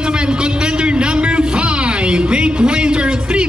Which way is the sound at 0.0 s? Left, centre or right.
Right.